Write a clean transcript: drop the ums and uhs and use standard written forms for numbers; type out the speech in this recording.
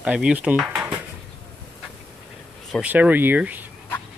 I've used them for several years.